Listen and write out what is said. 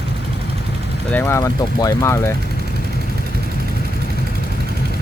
แสดงว่ามันตกบ่อยมากเลย